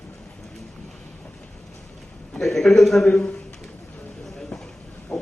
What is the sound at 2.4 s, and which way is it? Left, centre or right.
Speech, centre.